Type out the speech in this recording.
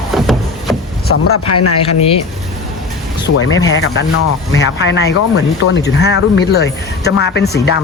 สำหรับภายในคันนี้ สวยไม่แพ้กับด้านนอกนะครับ ภายในก็เหมือนตัว 1.5 รุ่น Mid เลย จะมาเป็นสีดำ